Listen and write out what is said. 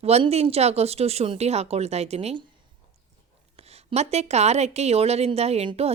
1 ಇಂಚಾಗೋಷ್ಟು ಶುಂಠಿ ಹಾಕ್ಕೊಳ್ತಾ ಇದ್ದೀನಿ. ಮತ್ತು ಖಾರಕ್ಕೆ 7ರಿಂದ 8.